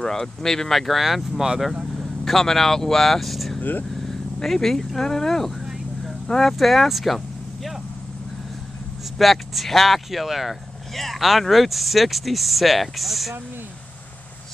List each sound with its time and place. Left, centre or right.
0.0 s speech: centre
9.2 s speech: centre